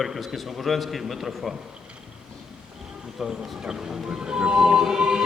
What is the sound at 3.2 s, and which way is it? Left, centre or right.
Speech, centre.